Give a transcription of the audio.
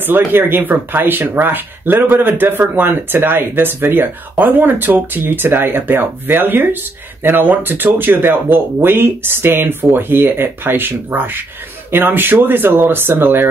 It's Luke here again from Patient Rush. A little bit of a different one today, this video. I want to talk to you today about values, and I want to talk to you about what we stand for here at Patient Rush. And I'm sure there's a lot of similarities.